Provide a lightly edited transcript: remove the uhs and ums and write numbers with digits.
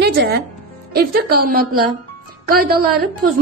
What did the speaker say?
Necə? Evdə qalmaqla, qaydaları pozmaqla.